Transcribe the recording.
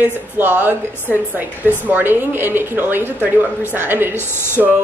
Vlog since like this morning, and it can only get to 31%, and it is so